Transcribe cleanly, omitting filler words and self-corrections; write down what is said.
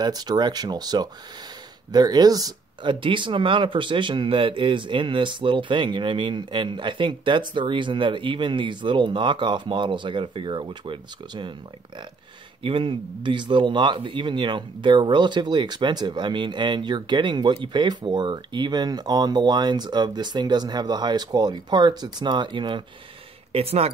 That's directional. So there is a decent amount of precision that is in this little thing, you know what I mean? And I think that's the reason that even these little knockoff models, I got to figure out which way this goes in, like that. Even these little not even, you know, they're relatively expensive. I mean, and you're getting what you pay for, even on the lines of this thing doesn't have the highest quality parts. It's not, you know, it's not